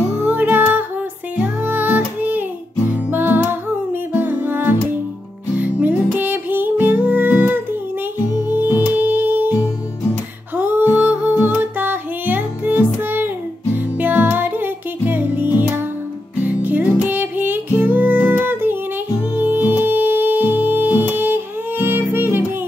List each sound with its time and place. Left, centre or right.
0.2 s music: right
10.5 s music: right